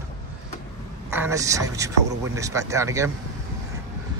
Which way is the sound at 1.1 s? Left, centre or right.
Centre.